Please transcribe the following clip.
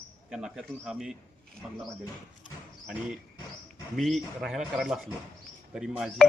त्या नफ्यातून हा मी बंगला बांधलेला आहे. आणि मी राहायला करायला असलो तरी माझी.